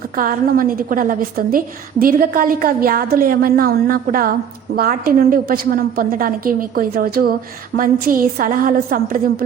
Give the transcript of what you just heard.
కారణం అనేది కూడా లభిస్తుంది. దీర్ఘకాలిక వ్యాధులు ఏమైనా ఉన్నా కూడా వాటి నుండి ఉపశమనం పొందడానికి మీకు ఈరోజు మంచి సలహాలు, సంప్రదింపులు.